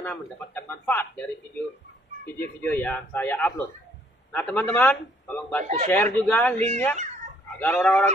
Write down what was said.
Mendapatkan manfaat dari video-video yang saya upload. Nah teman-teman, tolong bantu share juga linknya agar orang-orang.